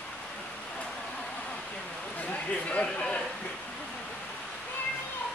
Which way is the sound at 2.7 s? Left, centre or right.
Left.